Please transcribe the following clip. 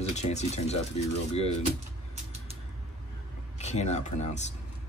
There's a chance he turns out to be real good. Cannot pronounce.